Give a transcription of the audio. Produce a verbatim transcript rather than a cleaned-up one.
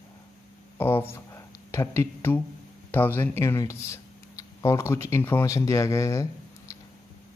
of thirty two thousand units. और कुछ information दिया गया है।